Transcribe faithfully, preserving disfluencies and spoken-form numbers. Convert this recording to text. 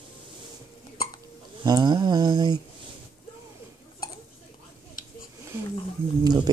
Hi. Little.